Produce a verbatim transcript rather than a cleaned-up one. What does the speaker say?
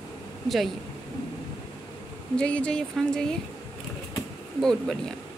जाइए जाइए जाइए, फांग जाइए, बहुत बढ़िया।